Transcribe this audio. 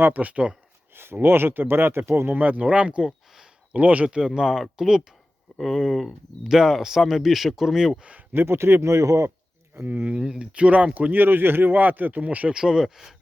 Просто ложите, берете повну медну рамку, ложите на клуб, де саме більше кормів, не потрібно його, цю рамку ні розігрівати, тому що якщо ви